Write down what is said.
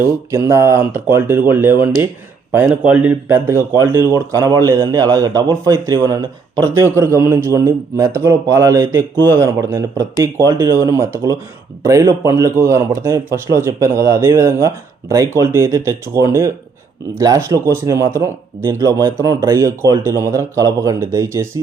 కింద అంత క్వాలిటీలు కూడా లేవండి. పైన క్వాలిటీలు పెద్దగా క్వాలిటీలు కూడా కనబడలేదండి. అలాగే 5531 అండి. ప్రతి ఒక్కరు గమనించుకోండి, మెతకలు పాలాలు అయితే ఎక్కువగా కనపడుతాయండి. ప్రతి క్వాలిటీలో కానీ మెతకలు డ్రైలో పండ్లు ఎక్కువగా కనపడతాయి. ఫస్ట్లో చెప్పాను కదా, అదేవిధంగా డ్రై క్వాలిటీ అయితే తెచ్చుకోండి. లాస్ట్లో కోసినవి మాత్రం దీంట్లో మాత్రం డ్రై క్వాలిటీలో మాత్రం కలపకండి దయచేసి.